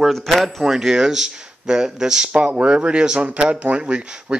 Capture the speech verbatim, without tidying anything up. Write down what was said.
Where the pad point is, that, that spot, wherever it is on the pad point, we, we